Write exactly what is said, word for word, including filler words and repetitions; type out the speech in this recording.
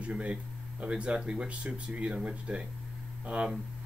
You make of exactly which soups you eat on which day. Um,